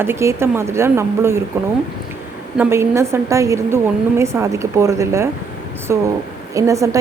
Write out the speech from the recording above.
அதுக்கேற்ற மாதிரி தான் நம்மளும் இருக்கணும். நம்ம இன்னசென்ட்டாக இருந்து ஒன்றுமே சாதிக்க போகிறதில்ல. ஸோ இன்னசென்ட்டாக.